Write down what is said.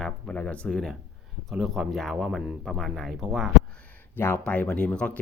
ครับเวลาจะซื้อเนี่ยก็เลือกความยาวว่ามันประมาณไหน เพราะว่ายาวไปบางทีมันก็เก